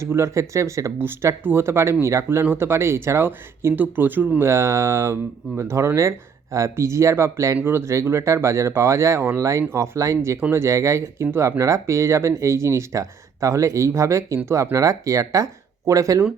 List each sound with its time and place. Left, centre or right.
0.0 s speech: right
4.4 s speech: right
7.6 s speech: right